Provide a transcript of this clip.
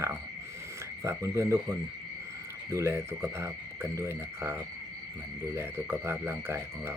าว ฝากเพื่อนๆทุกคน ดูแลสุขภาพกันด้วยนะครับมันดูแลสุขภาพร่างกายของเรา